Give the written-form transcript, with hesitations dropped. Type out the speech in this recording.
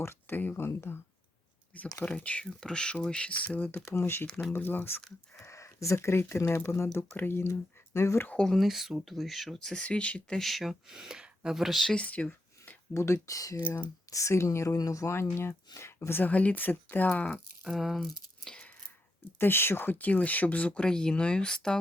Порти і вода. Заперечую, прошу вищі сили, допоможіть нам, будь ласка, закрийте небо над Україною. Ну і Верховний суд вийшов. Це свідчить те, що в рашистів будуть сильні руйнування. Взагалі, це те, що хотіли, щоб з Україною стало.